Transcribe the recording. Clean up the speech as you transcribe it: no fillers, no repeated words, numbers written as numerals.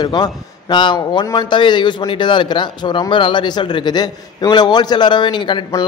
இருக்கும். நான் 1 மந்த்தாகவே இதை யூஸ் பண்ணிகிட்டே தான் இருக்கிறேன். ஸோ ரொம்ப நல்ல ரிசல்ட் இருக்குது. இவங்களை ஹோல்சேலராகவே நீங்கள் கனெக்ட் பண்ணலாம்.